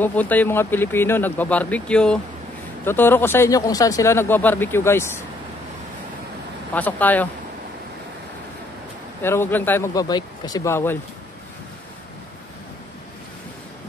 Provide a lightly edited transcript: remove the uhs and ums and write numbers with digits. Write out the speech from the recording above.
Pupunta yung mga Pilipino, nagbabarbecue. Tuturo ko sa inyo kung saan sila nagbabarbecue, guys. Pasok tayo. Pero wag lang tayo magbabike kasi bawal.